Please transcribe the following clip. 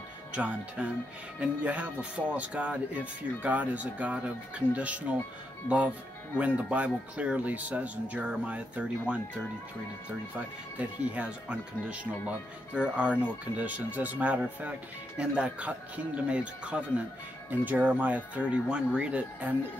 John 10. And you have a false God if your God is a God of conditional love, when the Bible clearly says in Jeremiah 31, 33 to 35, that he has unconditional love. There are no conditions. As a matter of fact, in that Kingdom Age covenant in Jeremiah 31, read it, and